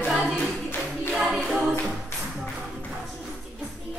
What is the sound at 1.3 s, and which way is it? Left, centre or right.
A capella, centre.